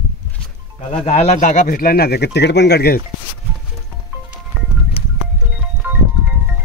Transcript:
त्याला जायला जागा भेटला नाही, तिकडे पण गडगे आहेत.